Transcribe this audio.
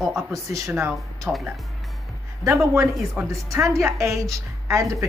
Or oppositional toddler. Number one is understand their age and